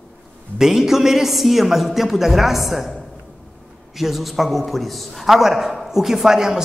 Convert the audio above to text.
Bem que eu merecia, mas no tempo da graça, Jesus pagou por isso. Agora, o que faremos?